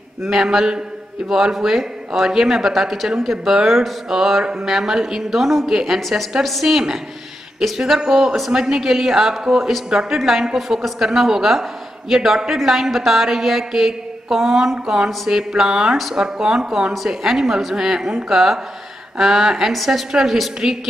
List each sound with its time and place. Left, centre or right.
0.2 s a woman's voice: centre
6.7 s a woman's voice: centre
9.8 s a woman's voice: centre